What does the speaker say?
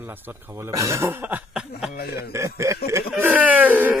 লাষ্টত খাবলৈ পালে। ভাল লাগে আৰু।